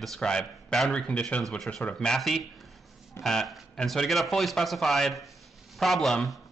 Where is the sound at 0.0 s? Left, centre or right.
Centre.